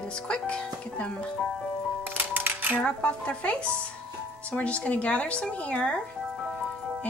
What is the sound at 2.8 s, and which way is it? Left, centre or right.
Speech, left.